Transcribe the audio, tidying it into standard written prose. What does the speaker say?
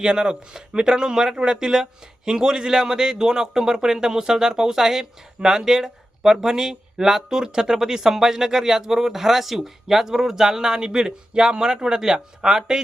घेणार आहोत. मित्रांनो, मराठवाड्यातील हिंगोली जिल्ह्यामध्ये 2 ऑक्टोबरपर्यंत मुसळधार पाऊस आहे. नांदेड, परभणी, लातूर, छत्रपती संभाजीनगर, याचबरोबर धाराशिव, याचबरोबर जालना आणि बीड या मराठवाड्यातल्या आठही.